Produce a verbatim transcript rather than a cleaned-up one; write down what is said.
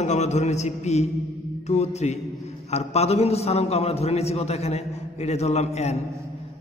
আমরা ধরে নিচ্ছি P two three, আর পাদবিন্দু স্থানাঙ্ক আমরা ধরে নিচ্ছি কত এখানে, এটা ধরলাম এন।